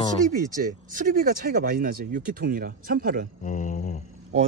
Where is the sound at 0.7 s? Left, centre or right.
Right.